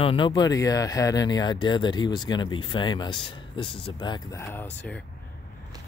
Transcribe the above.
No, nobody had any idea that he was going to be famous. This is the back of the house here.